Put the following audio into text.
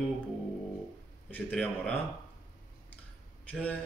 Που έχει τρία μωρά. Και